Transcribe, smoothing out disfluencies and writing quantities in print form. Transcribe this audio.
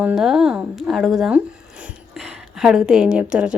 ఉందో అడుగుదాం. అడిగితే ఏం చెప్తారో.